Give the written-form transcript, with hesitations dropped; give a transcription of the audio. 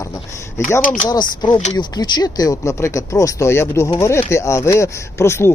Я вам зараз спробую включити, от, наприклад, просто я буду говорити, а ви прослухайте.